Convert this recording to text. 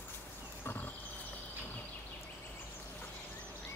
(no speech)